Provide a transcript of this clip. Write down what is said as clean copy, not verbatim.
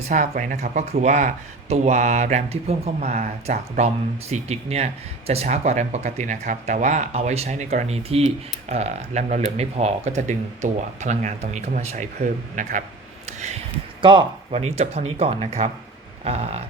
ทราบไว้นะครับก็คือว่าตัวแรมที่เพิ่มเข้ามาจาก ROM 4 กิกเนี่ยจะช้ากว่าแรมปกตินะครับ แต่ว่าเอาไว้ใช้ในกรณีที่ แรมเราเหลือไม่พอก็จะดึงตัวพลังงานตรงนี้เข้ามาใช้เพิ่มนะครับ ก็วันนี้จบเท่านี้ก่อนนะครับ